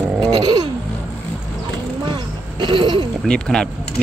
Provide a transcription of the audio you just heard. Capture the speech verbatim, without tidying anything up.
แรงมาก นี่ขนาด